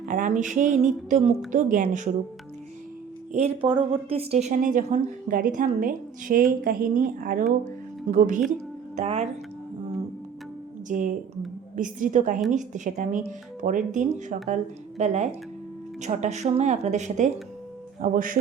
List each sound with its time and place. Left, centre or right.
0.0 s speech: right
3.3 s a woman's voice: right
10.8 s a woman's voice: right